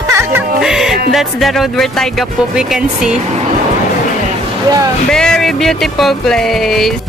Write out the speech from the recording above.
That's the road where Taiga poop we can see. Yeah. Very beautiful place.